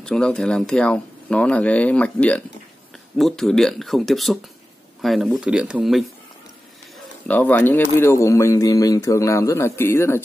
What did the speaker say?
Chúng ta có thể làm theo. Nó là cái mạch điện, bút thử điện không tiếp xúc hay là bút thử điện thông minh. Đó, và những cái video của mình thì mình thường làm rất là kỹ, rất là.